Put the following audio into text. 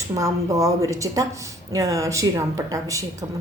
Mamba ವಿರಚಿತ Shriram ಪಟ್ಟಾಭಿಷೇಕಂ.